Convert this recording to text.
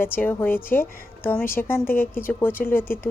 হয়েছে। তো আমি সেখান থেকে কিছু কচুরলতি।